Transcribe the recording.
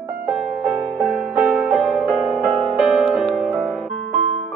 (no speech)